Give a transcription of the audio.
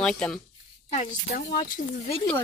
Like them. I just don't watch the video.